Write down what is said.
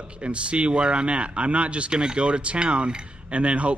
And see where I'm at. I'm not just gonna go to town and then hope.